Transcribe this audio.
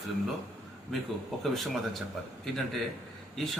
ఫిల్మ్లో మీకు ఒక విషయం మాత్రం చెప్పాలి. ఏంటంటే ఈషా.